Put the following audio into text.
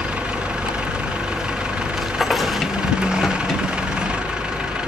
(no speech)